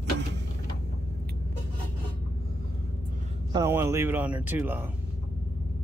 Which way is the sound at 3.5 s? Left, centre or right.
Centre.